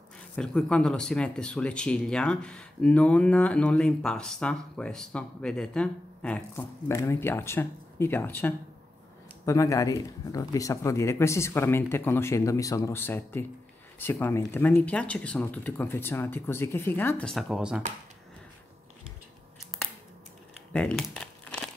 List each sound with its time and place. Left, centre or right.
0.4 s speech: centre
20.7 s crumpling: centre